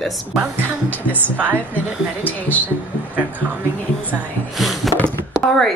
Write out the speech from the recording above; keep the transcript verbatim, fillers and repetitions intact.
This. Welcome to this five-minute meditation for calming anxiety. All right.